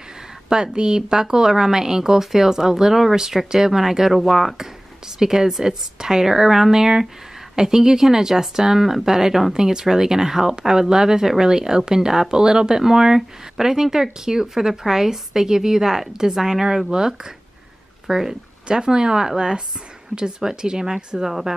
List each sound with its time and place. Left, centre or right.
0.5 s speech: right
18.7 s speech: right